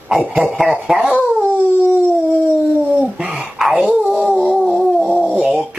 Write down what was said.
Au, au, au, au. Au.